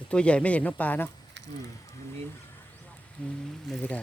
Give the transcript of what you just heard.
ตัวใหญ่ไม่เห็นเนาะปลาเนาะ มันมี บรรยากาศ